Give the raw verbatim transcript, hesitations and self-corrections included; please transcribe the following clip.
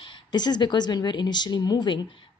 This is because when we're initially moving,